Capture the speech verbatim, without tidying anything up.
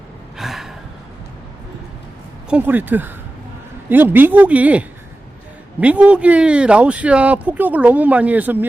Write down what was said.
하, 콘크리트. 이거 미국이 미국이 라오시아 폭격을 너무 많이 해서.